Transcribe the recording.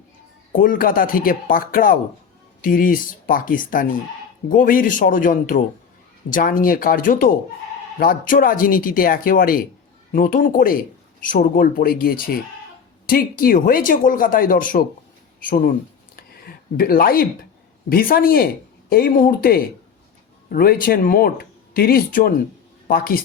কলকাতা থেকে পাকড়াও 30 পাকিস্তানি, গভীর ষড়যন্ত্র জানিয়ে কার্যত রাজ্য রাজনীতিতে একেবারে নতুন করে শোরগোল পড়ে গিয়েছে। ঠিক কি হয়েছে কলকাতায় দর্শক শুনুন। লাইভ ভিসা নিয়ে এই মুহূর্তে রয়েছেন মোট 30 জন পাকিস্তানি।